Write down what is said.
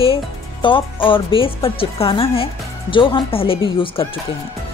के टॉप और बेस पर चिपकाना है जो हम पहले भी यूज़ कर चुके हैं।